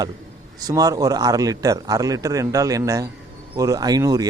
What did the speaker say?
சுமார் ஒரு அரை லிட்டர், அரை லிட்டர் என்றால் என்ன, ஒரு 500.